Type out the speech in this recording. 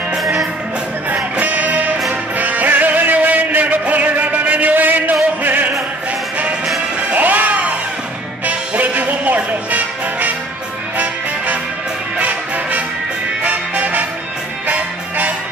Well, you ain't never caught a rabbit and you ain't no friend. Ah! We're gonna do one more, Joseph.